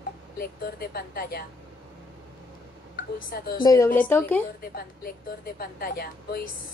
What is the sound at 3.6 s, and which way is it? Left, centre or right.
Speech, centre.